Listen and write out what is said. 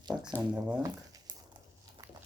Bak sen de bak.